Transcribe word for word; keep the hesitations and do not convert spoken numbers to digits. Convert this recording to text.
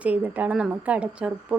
ചെയ്തിട്ടാണ് നമുക്ക് അടച്ചുറപ്പ്.